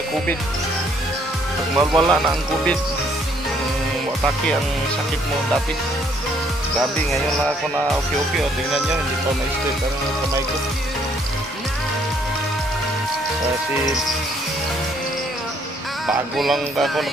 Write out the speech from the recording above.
COVID. Pag mawala na ang COVID, atake ang sakit mo dati. Grabe, ngayon lang ako na okay-okay. O, tingnan nyo, hindi pa ma-straight ang kamay ko. Kasi bago lang ako.